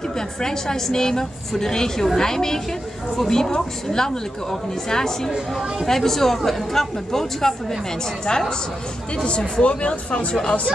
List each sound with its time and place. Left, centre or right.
0.4 s a woman's voice: centre